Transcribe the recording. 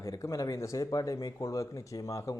இருக்கும். எனவே இந்த செயற்பாட்டை மேற்கொள்வதற்கு நிச்சயமாக.